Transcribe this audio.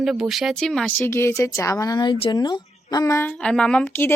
আমরা বসে আছি, মাসি গিয়েছে চা বানানোর জন্য। মামা আর মামা কি।